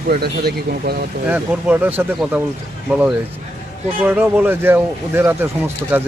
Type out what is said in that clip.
এটার সাথে কি কোনো কথাবার্তা? হ্যাঁ, কর্পোরেটরের সাথে কথা বলা হয়েছে। কর্পোরেটরও বলে যে ওদের হাতে সমস্ত কাজ।